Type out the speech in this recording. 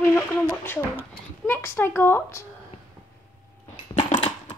We're not going to watch all. Next I got.